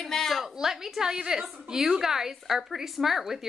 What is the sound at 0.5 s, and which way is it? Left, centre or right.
A woman's voice, centre.